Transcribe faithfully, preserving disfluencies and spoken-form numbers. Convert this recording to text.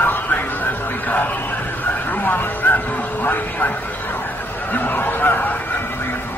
Space has begun. Through Monsanto's mighty microscope, you will travel into the